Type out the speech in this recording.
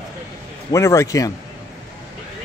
Whenever I can.